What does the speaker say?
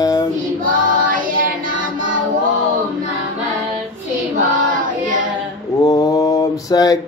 சிவாய நம ஓம் நம சிவாய. ஓம்.